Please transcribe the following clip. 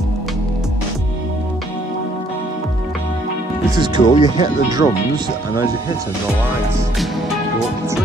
This is cool, you hit the drums and as you hit them the lights go up the tree.